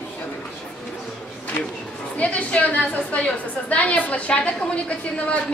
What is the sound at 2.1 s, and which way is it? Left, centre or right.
A woman's voice, left.